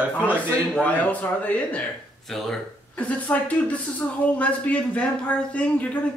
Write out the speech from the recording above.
I feel like they didn't really Honestly, why else are they in there? Filler. Because it's like, dude, this is a whole lesbian vampire thing. You're going to